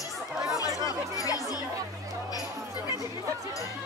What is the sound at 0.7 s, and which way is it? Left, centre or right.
Chatter, left.